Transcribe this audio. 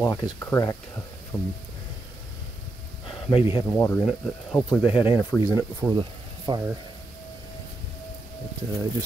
Block is cracked from maybe having water in it, but hopefully they had antifreeze in it before the fire. But it just